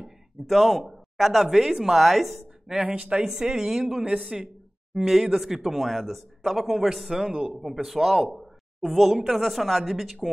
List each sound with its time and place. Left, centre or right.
0.5 s speech: centre
2.7 s speech: centre
3.0 s speech: right
3.5 s speech: centre
8.4 s a sound: centre
9.2 s speech: centre